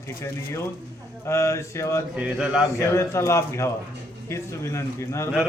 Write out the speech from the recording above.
ठिकाणी येऊन सेवेचा लाभ घ्यावा. सेवेचा लाभ घ्यावा हीच विनंती. नर्मदा.